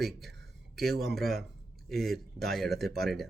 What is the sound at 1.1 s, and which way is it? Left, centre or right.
Speech, centre.